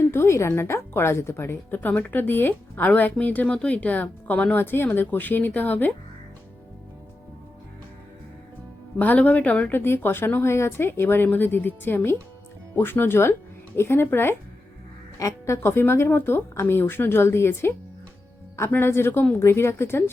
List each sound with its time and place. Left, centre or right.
0.0 s a woman's voice: left
9.0 s speech: left